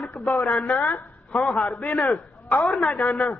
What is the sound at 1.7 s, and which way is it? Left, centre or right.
A man's voice, centre.